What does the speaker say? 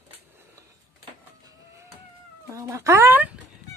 Mau makan?